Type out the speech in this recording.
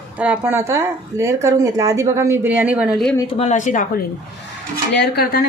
तर आपण आता लेअर करून घेतला. आधी बघा, मी बिर्याणी बनवली आहे, मी तुम्हाला अशी दाखवली. लेअर करताना.